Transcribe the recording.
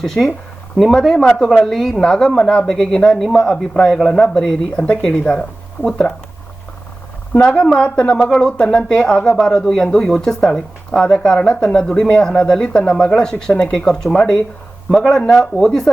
ಯೋಚಿಸಿ ನಿಮ್ಮದೇ ಮಾತುಗಳಲ್ಲಿ ನಾಗಮ್ಮನ ಬಗೆಗಿನ ನಿಮ್ಮ ಅಭಿಪ್ರಾಯಗಳನ್ನು ಬರೆಯಿರಿ ಅಂತ ಕೇಳಿದ್ದಾರೆ. ಉತ್ತರ: ನಾಗಮ್ಮ ತನ್ನ ಮಗಳು ತನ್ನಂತೆ ಆಗಬಾರದು ಎಂದು ಯೋಚಿಸ್ತಾಳೆ. ಆದ ಕಾರಣ ತನ್ನ ದುಡಿಮೆಯ ಹಣದಲ್ಲಿ ತನ್ನ ಮಗಳ ಶಿಕ್ಷಣಕ್ಕೆ ಖರ್ಚು ಮಾಡಿ ಮಗಳನ್ನು ಓದಿಸ.